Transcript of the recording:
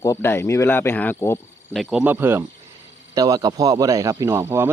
กบได้มีเวลาไปหากบได้กบมาเพิ่ม แต่ว่ากระเพาะบ่ได้ครับพี่น้องเพราะว่า